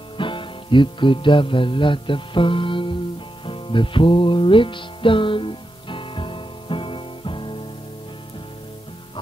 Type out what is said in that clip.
You could have a lot of fun before it's done.